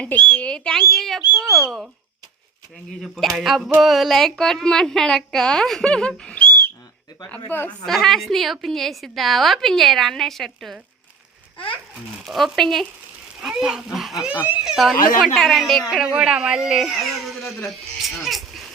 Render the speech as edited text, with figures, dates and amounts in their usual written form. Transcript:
ఆంటీకి thank you చెప్పు. Thank you చెప్పు, హాయ్ చెప్పు. అబ్బో, లైక్ కొట్టమంటున్నాడు అక్క. ఈ పక్కన అబ్బో, సుహాస్ని ఓపెన్ చేసిద్దా? ఓపెన్ చేయరా అన్నయ్య షర్టు ఓపెన్ చేయి. తన్నుకుంటారండి ఇక్కడ కూడా మళ్ళీ. వదిలే, వదిలే, వదిలే.